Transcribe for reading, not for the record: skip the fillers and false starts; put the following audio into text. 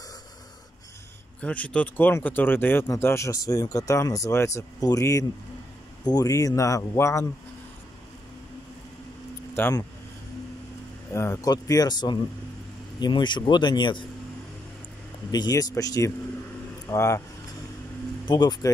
Короче, тот корм, который дает Наташа своим котам, называется Пурина One. Там кот Перс, он, ему еще года нет, есть почти, а пуговка.